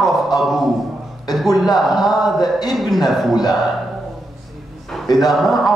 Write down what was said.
أبوه تقول لا هذا ابن فلان. إذا ما